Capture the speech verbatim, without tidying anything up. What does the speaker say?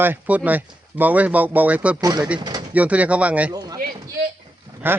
อยพูดหน่อย บอกไว้บอกบอกให้เพื่อนพูดหน่อยดิโยนทุเรียนเขาว่าไง เยะเยะ ฮะ